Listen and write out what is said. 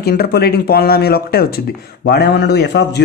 Interpolating polynomial ఒకటే వచ్చింది. వాడేమన్నాడు? F of